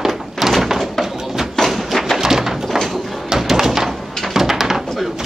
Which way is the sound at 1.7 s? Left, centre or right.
Centre.